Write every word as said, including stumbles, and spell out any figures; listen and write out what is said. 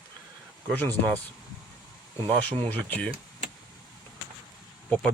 Кожен з нас у нашому житті попадає.